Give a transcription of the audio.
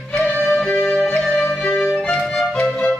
(no speech)